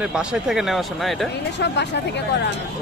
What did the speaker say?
বাসায় থেকে নেওয়া আসে না এটা? এগুলো সব বাসা থেকে করানো।